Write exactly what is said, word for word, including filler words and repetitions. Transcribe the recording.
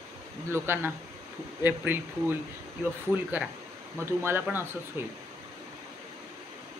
लोकांना एप्रिल फूल किंवा फूल करा, मग तुम्हाला पण असंच होईल.